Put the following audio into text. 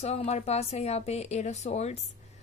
तो हमारे पास है यहाँ पे 8 of Swords.